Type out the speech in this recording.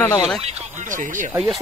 മോനെ.